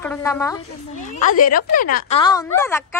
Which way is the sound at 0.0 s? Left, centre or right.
Centre.